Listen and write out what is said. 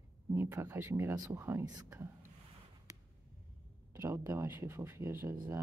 Nimfa Kazimiera Suchońska, która oddała się w ofierze za